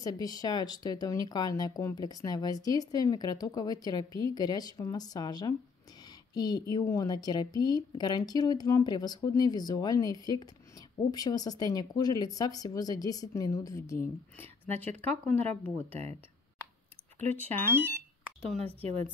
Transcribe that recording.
Обещают, что это уникальное комплексное воздействие микротоковой терапии, горячего массажа и ионотерапии гарантирует вам превосходный визуальный эффект общего состояния кожи лица всего за 10 минут в день. Значит, как он работает? Включаем. Что у нас делает?